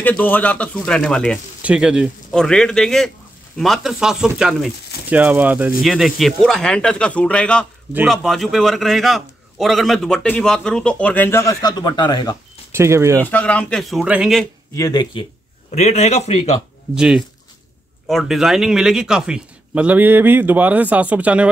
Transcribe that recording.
2000 तक सूट रहने वाले हैं। ठीक है जी। और रेट देंगे मात्र 795। क्या बात है जी। ये देखिए पूरा हैंड टच का सूट रहेगा, पूरा बाजू पे वर्क रहेगा। और अगर मैं दुपट्टे की बात करूं तो ऑर्गेंजा का इसका दुपट्टा रहेगा। ठीक है भैया। इंस्टाग्राम के सूट रहेंगे। ये देखिए रेट रहेगा फ्री का जी, और डिजाइनिंग मिलेगी काफी। मतलब ये भी दोबारा से 795।